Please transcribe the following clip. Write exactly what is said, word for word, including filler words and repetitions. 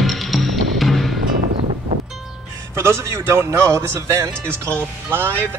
For those of you who don't know, this event is called Live.